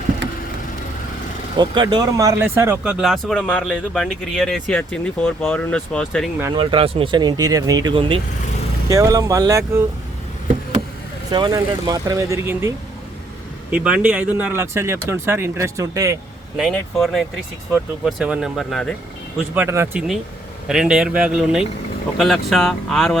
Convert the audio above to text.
ఒక్క డోర్ మారలేదు సార్, ఒక్క గ్లాస్ కూడా మారలేదు. బండికి రియర్ ఏసీ వచ్చింది. Four power windows, power steering, manual transmission, interior నీట్గా ఉంది. కేవలం 1,00,700 మాత్రమే తిరిగింది. ఈ బండి 5.5 లక్షలు చెప్తుండు సార్. ఇంట్రెస్ట్ ఉంటే 9849364247 నెంబర్ నాదే. పుష్ బటన్ వచ్చింది, రెండు ఎయిర్ బ్యాగులు ఉన్నాయి. 1,06,000.